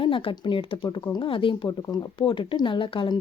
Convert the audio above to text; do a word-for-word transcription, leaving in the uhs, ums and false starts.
நான் கட் பண்ணி எடுத்து போட்டுக்கோங்க, அதையும் போட்டுக்கோங்க. போட்டுட்டு நல்லா கலந்து.